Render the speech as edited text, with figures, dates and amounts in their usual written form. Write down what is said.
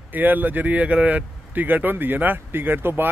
ایہہ جیہڑی اگر ٹکٹ ہوندی اے نا، ٹکٹ توں باہر۔